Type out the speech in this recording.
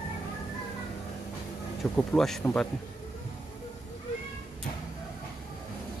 Cukup luas tempatnya.